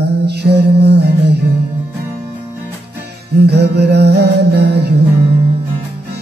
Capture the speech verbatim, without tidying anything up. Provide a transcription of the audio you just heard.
शर्माना यूं, घबराना यूं।